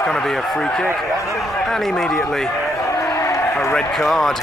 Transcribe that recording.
Going to be a free kick, and immediately a red card.